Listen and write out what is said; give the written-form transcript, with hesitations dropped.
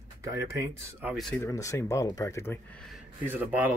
Gaia paints. Obviously, they're in the same bottle practically. These are the bottles.